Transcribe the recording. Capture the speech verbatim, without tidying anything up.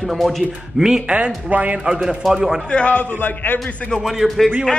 Emoji. Me and Ryan are gonna follow you on their house with like every single one of your pics. We will